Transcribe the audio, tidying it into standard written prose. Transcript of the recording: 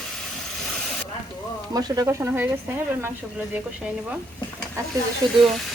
মশলাটা কষানো হয়ে গেছে, এবার মাংসগুলো দিয়ে কষিয়ে নিব। আজকে যে শুধু।